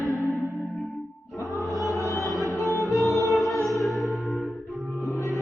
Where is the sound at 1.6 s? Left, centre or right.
Centre.